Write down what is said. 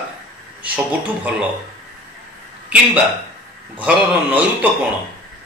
ସବୁଠୁ ଭଲ, କିମ୍ବା ଘରର ନୈଋତ କୋଣ।